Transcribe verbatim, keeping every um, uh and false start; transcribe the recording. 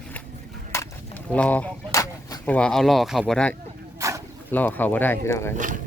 รอ เพราะว่าเอาล้อเข้าบ่ได้ ล้อเข้าบ่ได้พี่น้องเอ้ยเนาะ